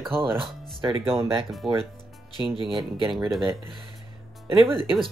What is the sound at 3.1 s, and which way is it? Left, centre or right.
Speech, centre.